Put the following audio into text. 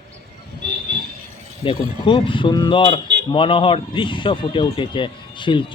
দেখুন, খুব সুন্দর মনোহর দৃশ্য ফুটে উঠেছে শিলচর।